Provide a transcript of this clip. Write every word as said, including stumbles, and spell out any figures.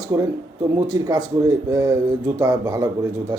করেন, তো মুচির কাজ করে জুতা ভালো করে জুতা।